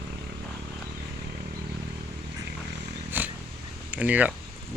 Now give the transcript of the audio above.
อันนี้ก็